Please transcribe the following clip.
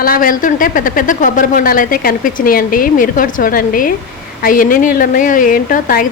అలా వెళ్తుంటే పెద్ద పెద్ద కొబ్బరి బొండాలు అయితే కనిపించినాయండి. మీరు కూడా చూడండి, అవి ఎన్ని నీళ్ళు ఉన్నాయో ఏంటో తాగి.